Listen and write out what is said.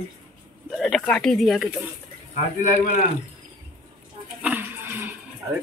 এটা কাটিয়ে দিই আগে তোমাকে। কাটি লাগবে না। আরে।